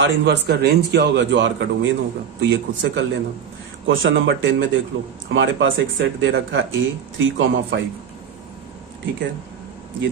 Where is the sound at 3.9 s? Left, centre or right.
Right.